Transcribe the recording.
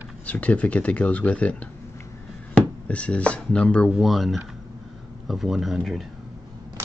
Certificate that goes with it. This is number 1 of 100.